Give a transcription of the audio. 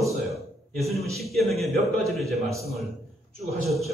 예수님은 십계명의 몇 가지를 이제 말씀을 쭉 하셨죠.